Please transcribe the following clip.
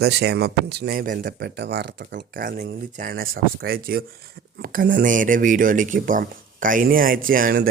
ക്ഷേമ പെൻഷനായി ബന്ധപ്പെട്ട വാർത്തകൾക്കായി നിങ്ങൾ ചാനൽ സബ്സ്ക്രൈബ് ചെയ്യൂ. നമുക്കെന്നാൽ നേരെ വീഡിയോയിലേക്ക് പോകാം. കഴിഞ്ഞ ആഴ്ചയാണ്.